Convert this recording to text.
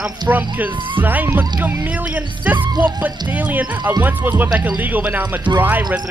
I'm from 'cause I'm a chameleon, sesquipedalian. I once was wetback illegal, but now I'm a dry resident.